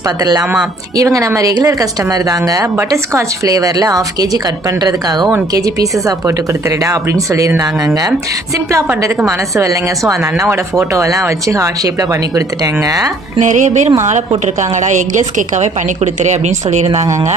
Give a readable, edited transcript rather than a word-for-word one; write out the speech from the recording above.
பார்த்துடலாமா? இவங்க நம்ம ரெகுலர் கஸ்டமர் தாங்க. பட்டர்ஸ்காட்ச் ஃப்ளேவரில் half KG cut பண்ணுறதுக்காக 1 கேஜி பீசஸாக போட்டு கொடுத்துருடா அப்படின்னு சொல்லியிருந்தாங்கங்க. சிம்பிளாக பண்ணுறதுக்கு மனசு வரலைங்க. ஸோ அந்த அண்ணாவோட ஃபோட்டோவெல்லாம் வச்சு ஹார்ட் ஷேப்பில் பண்ணி கொடுத்துட்டேங்க. நிறைய பேர் மாலை போட்டிருக்காங்கடா, எக்லெஸ் கேக்காகவே பண்ணி கொடுத்துரு அப்படின்னு சொல்லியிருந்தாங்கங்க.